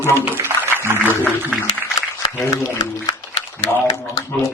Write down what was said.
ನಿಮ್ ಜೊತೆ ಇರ್ತೀನಿ. ಧೈರ್ಯವಾಗಿ ಯಾರನ್ನು.